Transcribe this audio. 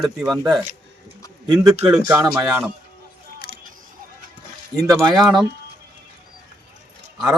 வந்த இந்துக்களுக்கான மயானம். இந்த மயானம்.